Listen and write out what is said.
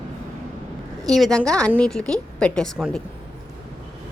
ఈ విధంగా అన్నిటికి పెట్టేసుకోండి.